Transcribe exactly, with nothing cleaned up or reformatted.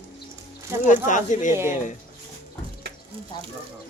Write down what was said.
มื้ออื่นสามสิบเอ็ดเด้ สาม